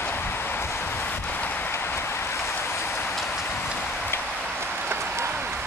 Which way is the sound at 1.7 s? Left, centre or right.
Left.